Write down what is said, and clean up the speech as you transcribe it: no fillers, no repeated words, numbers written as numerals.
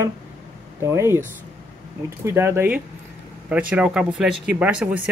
Então é isso. Muito cuidado aí. Para tirar o cabo flat aqui, basta você